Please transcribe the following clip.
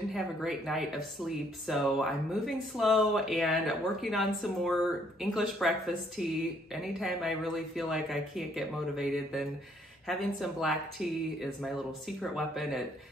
Didn't have a great night of sleep, so I'm moving slow and working on some more English breakfast tea. Anytime I really feel like I can't get motivated, then having some black tea is my little secret weapon. It